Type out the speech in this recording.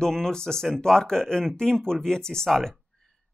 Domnul să se întoarcă în timpul vieții sale.